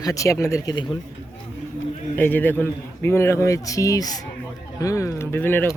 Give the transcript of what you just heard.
খাচ্ছি আপনাদেরকে, দেখুন এই যে দেখুন বিভিন্ন রকমের চিপস, বিভিন্ন রকম।